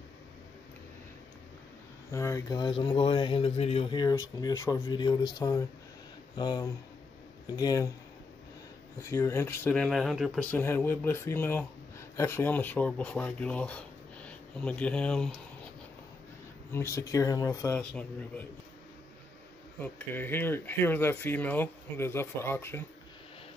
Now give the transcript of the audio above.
Alright guys, I'm gonna go ahead and end the video here. It's gonna be a short video this time. Again, if you're interested in that 100% het Wiblet female, actually I'm gonna show her before I get off. I'm gonna get him. Let me secure him real fast and I'll be right back. Okay, here's that female that is up for auction.